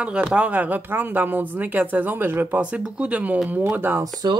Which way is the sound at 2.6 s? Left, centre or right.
Centre.